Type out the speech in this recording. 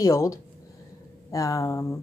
Healed.